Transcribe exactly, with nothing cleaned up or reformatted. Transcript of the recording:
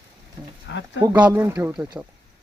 आता. खूप घालून ठेव त्याच्यात.